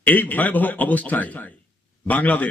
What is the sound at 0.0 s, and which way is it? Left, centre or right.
A man's voice, left.